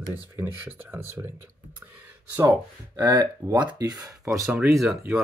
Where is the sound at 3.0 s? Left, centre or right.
Right.